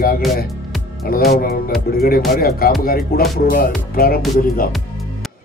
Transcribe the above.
ಈಗಾಗಲೇ ಅನುದಾನವನ್ನು ಬಿಡುಗಡೆ ಮಾಡಿ ಆ ಕಾಮಗಾರಿ ಕೂಡ ಪ್ರಾರಂಭದಲ್ಲಿದ್ದಾವೆ.